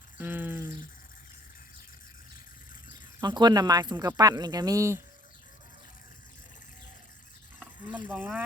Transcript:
บางคนน่ะหมากสมกระปั้นนี่ก็มี มันบ่งา